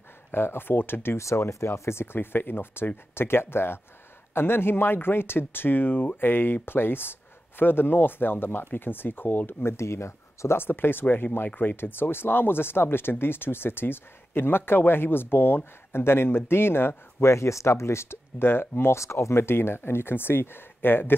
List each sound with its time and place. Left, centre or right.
0.3 s speech: left
1.1 s speech: left
1.7 s speech: left
10.6 s speech: left
17.3 s speech: left
18.9 s speech: left